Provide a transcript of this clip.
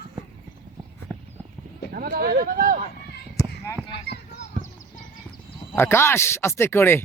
আকাশ আস্তে করে।